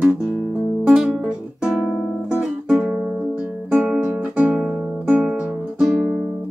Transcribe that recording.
(no speech)